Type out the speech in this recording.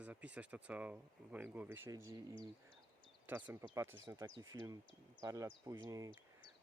Zapisać to, co w mojej głowie siedzi, i czasem popatrzeć na taki film parę lat później.